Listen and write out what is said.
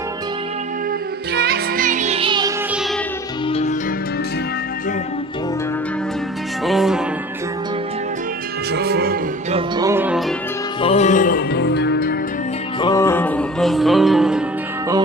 Cash Money AP.